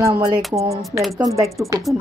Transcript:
अस्सलाम वालेकुम, welcome back to Konkan.